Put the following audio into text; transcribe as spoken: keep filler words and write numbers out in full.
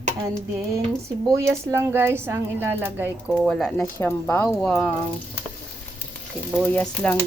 And then, sibuyas lang guys ang ilalagay ko. Wala na siyang bawang. Sibuyas lang.